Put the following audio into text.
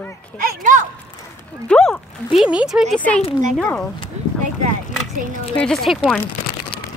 Okay. Hey, no! Don't be mean to it. Just say no. Like that. You say no. Here, just take one.